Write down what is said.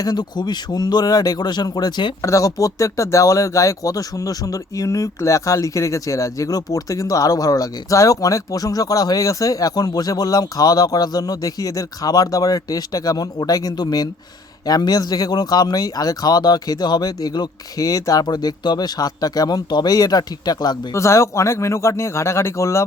কিন্তু খুবই সুন্দর এরা ডেকোরেশন করেছে। আর দেখো প্রত্যেকটা দেওয়ালের গায়ে কত সুন্দর সুন্দর ইউনিক লেখা লিখে রেখেছে এরা, যেগুলো পড়তে কিন্তু আরো ভালো লাগে। যাই হোক, অনেক প্রশংসা করা হয়ে গেছে, এখন বসে বললাম খাওয়া দাওয়া করার জন্য। দেখি এদের খাবার দাবারের টেস্টটা কেমন, ওটাই কিন্তু মেন। অ্যাম্বিয়েন্স দেখে কোনো কাম নেই, আগে খাওয়া দাওয়া খেতে হবে, এগুলো খেয়ে তারপরে দেখতে হবে স্বাদটা কেমন, তবেই এটা ঠিকঠাক লাগবে। তো যাই হোক, অনেক মেনু কার্ড নিয়ে ঘাটাঘাটি করলাম।